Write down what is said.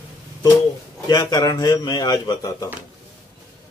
तो क्या कारण है मैं आज बताता हूँ।